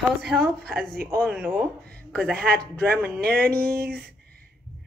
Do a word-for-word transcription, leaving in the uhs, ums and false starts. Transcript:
House help, as you all know, because I had drama nannies.